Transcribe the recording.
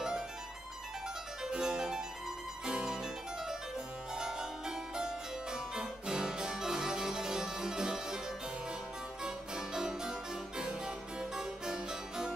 (no speech)